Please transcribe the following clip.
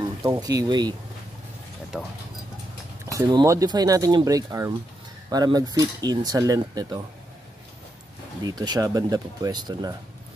Itong keyway. Ito. So, i-modify natin yung brake arm para mag-fit in sa length nito. Dito siya banda pupwesto na.